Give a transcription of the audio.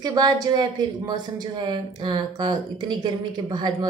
उसके बाद जो है फिर मौसम जो है इतनी गर्मी के बाद।